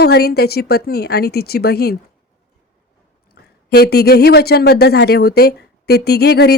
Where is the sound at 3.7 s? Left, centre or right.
Left.